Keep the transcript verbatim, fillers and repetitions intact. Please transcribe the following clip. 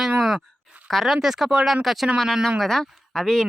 మేము కర్రను తీసుకుపోవడానికి వచ్చినామని అన్నాం కదా, అవి.